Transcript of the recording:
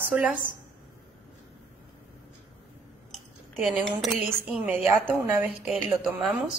Cápsulas tienen un release inmediato una vez que lo tomamos.